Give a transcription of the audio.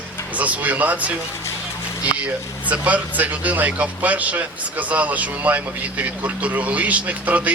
За свою націю. І це людина, яка вперше сказала, що ми маємо відійти від культурологічних традицій.